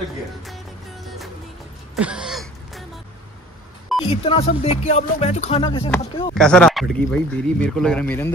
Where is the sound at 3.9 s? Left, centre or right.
Centre.